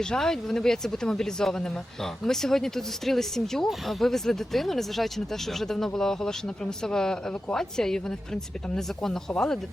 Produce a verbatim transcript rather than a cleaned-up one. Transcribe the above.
Виїжджають, бо вони бояться бути мобілізованими. Так. Ми сьогодні тут зустріли сім'ю, вивезли дитину, незважаючи на те, що Да. вже давно була оголошена примусова евакуація, і вони, в принципі, там незаконно ховали дитину.